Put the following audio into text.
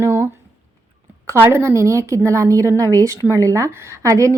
ನಾನು ಕಾಳನ್ನು ನೆನೆಯಾಕಿದ್ನಲ್ಲ, ಆ ನೀರನ್ನು ವೇಸ್ಟ್ ಮಾಡಲಿಲ್ಲ. ಅದೇ.